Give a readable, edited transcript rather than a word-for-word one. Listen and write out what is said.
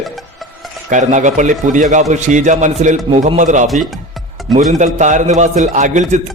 Karunagappally Puthiyakavu Sheeja മൻസിലിൽ Muhammad Rafi, മുരുന്തൽ താരനിവാസിൽ Akhiljith.